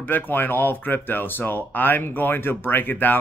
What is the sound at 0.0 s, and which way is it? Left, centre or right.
Speech, left.